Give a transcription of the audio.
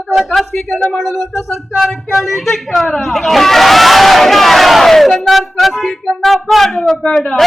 ಖಾಸಗೀಕರಣ ಮಾಡಲು ಅಂತ ಸರ್ಕಾರಕ್ಕೆ ಹೇಳಿ ಧಿಕ್ಕಾರ. ಎಸ್ಎನ್ಆರ್ ಖಾಸಗೀಕರಣ ಬೇಡವೇ ಬೇಡ.